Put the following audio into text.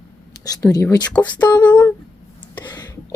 Шнурівочку вставила.